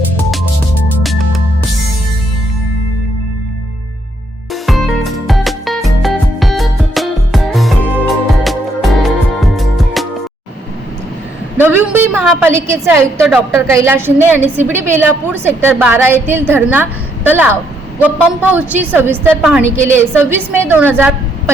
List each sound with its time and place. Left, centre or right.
4.6 s music: centre
11.5 s a sound: centre
13.1 s a woman's voice: centre